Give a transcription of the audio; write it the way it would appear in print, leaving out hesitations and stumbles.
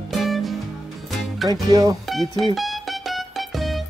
Thank you. You too.